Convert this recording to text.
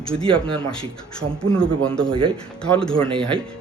যদি আপনার মাসিক সম্পূর্ণরূপে বন্ধ হয়ে যায় তাহলে ধরে নেওয়া হয়।